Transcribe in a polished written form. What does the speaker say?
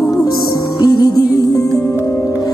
Впереди.